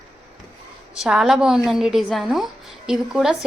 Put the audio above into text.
చాలా బాగుందండి డిజైను. ఇవి కూడా.